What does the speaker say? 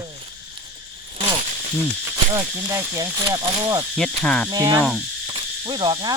ลูก นี่ เออ กินได้แกงแซ่บ เอาโลด เห็ดหาดพี่น้อง อุ้ย ดอกงา